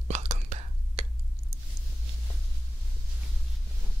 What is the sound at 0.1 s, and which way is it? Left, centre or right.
Whispering, right.